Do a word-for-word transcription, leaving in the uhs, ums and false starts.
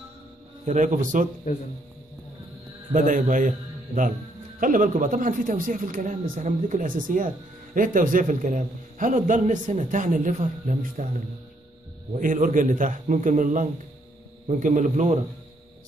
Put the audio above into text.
إيه رأيكم في الصوت؟ لازم. بدا يبقى إيه؟ Dull. خلي بالكم بقى، طبعا في توسيع في الكلام، بس إحنا بنديك الأساسيات. إيه التوسيع في الكلام؟ هل ال dullness هنا تعني ال liver؟ لا، مش تعني ال liver. وإيه ال organ اللي تحت؟ ممكن من ال lung، ممكن من ال pleura.